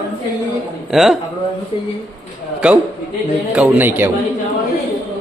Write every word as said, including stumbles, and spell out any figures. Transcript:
હા, કહું કહું નહીં કેવું.